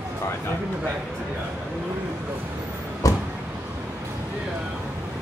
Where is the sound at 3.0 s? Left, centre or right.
Left.